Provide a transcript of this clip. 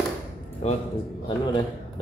Các bác ấn vào đây.